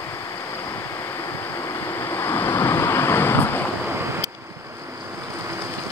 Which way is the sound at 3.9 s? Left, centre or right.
Right.